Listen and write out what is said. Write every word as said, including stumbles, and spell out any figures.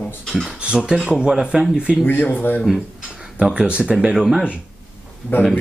Ce sont elles qu'on voit à la fin du film? Oui, en vrai. Oui. Mm. Donc c'est un bel hommage. Bah, en même